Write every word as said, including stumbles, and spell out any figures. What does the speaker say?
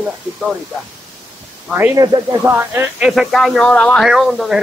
Histórica. Imagínense que esa, ese caño ahora baje hondo de